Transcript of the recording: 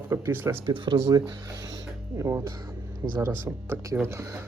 Після з-під фрези. От. Зараз от такі от.